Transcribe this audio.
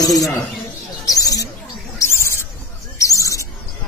Ingat.